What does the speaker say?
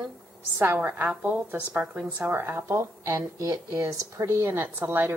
Sour Apple, the sparkling sour apple, and it is pretty and it's a lighter